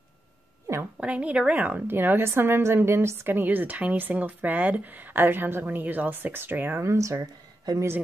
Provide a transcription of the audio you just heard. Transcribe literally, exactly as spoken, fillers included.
you know, what I need around, you know, because sometimes I'm just gonna use a tiny single thread. Other times I'm gonna use all six strands, or if I'm using